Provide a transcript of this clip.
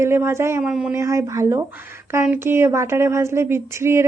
তেলে ভাজাই আমার মনে হয় ভালো, কারণ কি বাটারে ভাজলে বিচ্ছিরি।